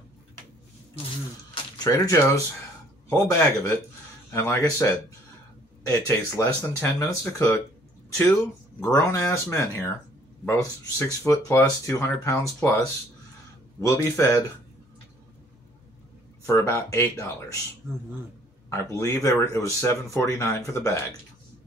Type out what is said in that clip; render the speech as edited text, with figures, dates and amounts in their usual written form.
Trader Joe's, whole bag of it. And like I said, it takes less than 10 minutes to cook. Two grown-ass men here, both 6 foot plus, 200 pounds plus, will be fed for about $8. Mm-hmm. I believe it was $7.49 for the bag.